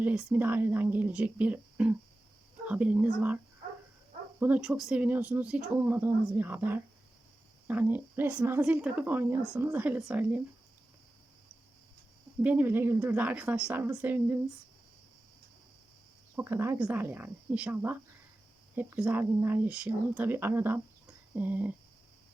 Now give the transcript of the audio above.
Resmi daireden gelecek bir haberiniz var. Buna çok seviniyorsunuz. Hiç ummadığınız bir haber. Yani resmen zil takıp oynuyorsunuz, öyle söyleyeyim. Beni bile güldürdü arkadaşlar bu sevindiniz. O kadar güzel yani. İnşallah hep güzel günler yaşayalım. Tabii arada.